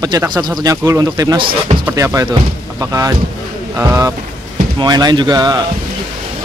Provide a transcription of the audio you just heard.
Pencetak satu-satunya gol untuk timnas seperti apa itu? Apakah pemain lain juga?